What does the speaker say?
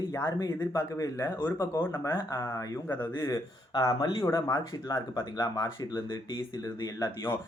யாருமே எதிர்பார்க்கவே இல்லை. ஒரு பக்கம் நம்ம இவங்க அதாவது மல்லியோட மார்க் ஷீட்லாம் இருக்குது பார்த்தீங்களா? மார்க் ஷீட்லேருந்து டிசிலேருந்து எல்லாத்தையும்.